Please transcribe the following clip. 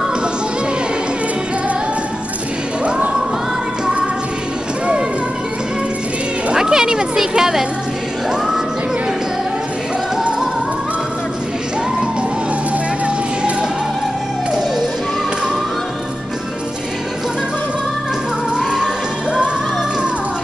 I can't even see Kevin.